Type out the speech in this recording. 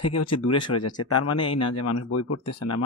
থেকে হচ্ছে দূরে সরে যাচ্ছে। তার মানে এই না যে মানুষ বই পড়তেছে না।